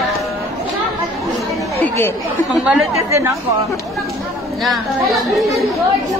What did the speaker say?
Sige, mangbalot din ako. Na.